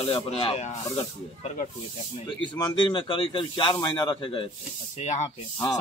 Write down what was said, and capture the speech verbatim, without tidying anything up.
अपने आप प्रकट हुए प्रकट हुए थे अपने। तो इस मंदिर में करीब करीब चार महीना रखे गए थे। अच्छा, यहाँ पे। हाँ।